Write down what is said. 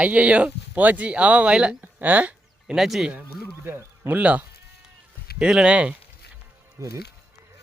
ஐயையோ போச்சு. அவன் வயல. ஆ என்னாச்சு? முள்ளு குத்திட்ட. முள்ளா? எதுலண்ணே? சரி.